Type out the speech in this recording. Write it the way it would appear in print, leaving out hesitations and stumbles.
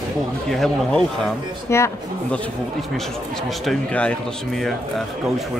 Volgende keer helemaal omhoog gaan. Ja. Omdat ze bijvoorbeeld iets meer steun krijgen, dat ze meer gecoacht worden.